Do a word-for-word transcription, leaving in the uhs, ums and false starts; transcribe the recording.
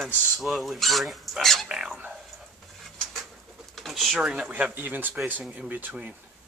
And slowly bring it back down, ensuring that we have even spacing in between.